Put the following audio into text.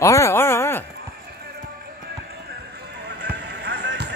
Ara, ara, ara.